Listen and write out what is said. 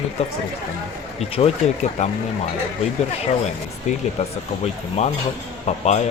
Та фруктами. І чого тільки там немає. Вибір шалений, стиглі та соковиті манго, папая.